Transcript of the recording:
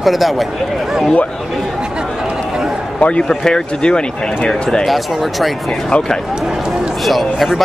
Put it that way. What are you prepared to do anything here today? That's what we're trained for. Okay. So everybody.